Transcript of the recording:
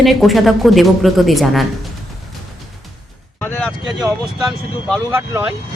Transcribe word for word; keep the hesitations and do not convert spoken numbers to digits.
কোষাধ্যক্ষ দেবব্রত দে জানান। আমাদের আজকে যে অবস্থান শুধু বালুরঘাট নয়।